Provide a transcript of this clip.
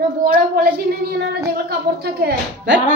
বড় পলিথিনে নিয়ে না, যেগুলো কাপড় থাকে।